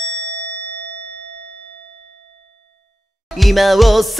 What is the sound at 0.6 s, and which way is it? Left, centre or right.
Ding, left.